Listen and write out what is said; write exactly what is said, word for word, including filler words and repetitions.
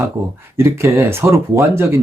하고 이렇게 서로 보완적인.